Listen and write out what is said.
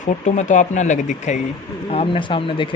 Photo में तो आपने अलग दिखेगी, आमने सामने देखे।